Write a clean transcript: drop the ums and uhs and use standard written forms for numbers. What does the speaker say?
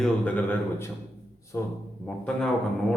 దగ్గర దగ్గరకు వచ్చాం. సో మొత్తంగా ఒక